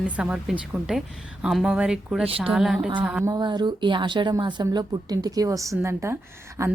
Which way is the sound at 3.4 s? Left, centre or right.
Right.